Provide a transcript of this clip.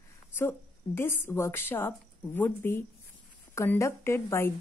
So this workshop would be conducted by